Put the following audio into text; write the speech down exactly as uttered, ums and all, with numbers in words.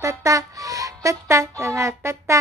哒哒哒哒哒哒哒。